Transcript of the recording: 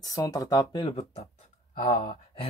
Centre d'appel بالضبط.